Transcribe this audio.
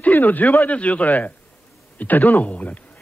の10倍ですよ、それ。一体どんな方法だ。